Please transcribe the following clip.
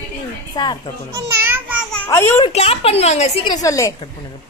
Sir. ஐயோ, clap பண்ணுவாங்க, சீக்கிரம் சொல்லு. கட் பண்ணு.